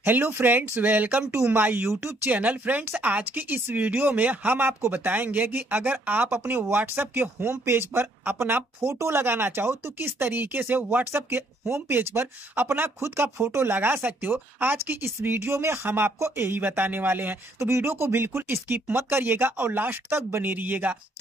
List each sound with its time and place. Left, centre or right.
0.0 s speech: right
1.9 s speech: right
2.2 s speech: right